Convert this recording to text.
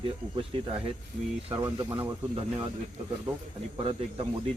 उपस्थित आहेत. मी सर्वांचा मनापासून धन्यवाद व्यक्त करतो आणि परत एकदा मोदी.